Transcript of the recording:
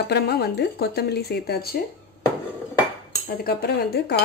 அப்புறமா வந்து கொத்தமல்லி சேர்த்தாச்சு. அதுக்கப்புறம் வந்து